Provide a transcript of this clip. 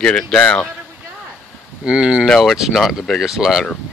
Get it down. No, it's not the biggest ladder.